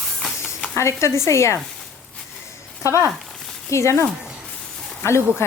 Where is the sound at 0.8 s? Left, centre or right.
Left.